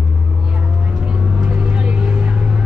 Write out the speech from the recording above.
Yeah, I can.